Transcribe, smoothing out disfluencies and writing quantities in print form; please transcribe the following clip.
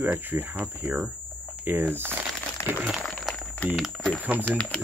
You actually have here is it comes in.